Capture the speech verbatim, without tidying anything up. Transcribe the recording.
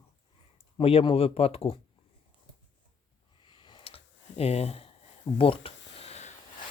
В моєму випадку е, борт.